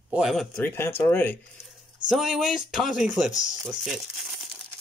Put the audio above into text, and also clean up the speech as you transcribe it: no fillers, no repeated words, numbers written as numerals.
Boy, I'm at 3 pants already. So anyways, Cosmic Eclipse. Let's get.